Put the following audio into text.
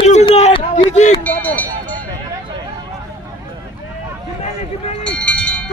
Kiri.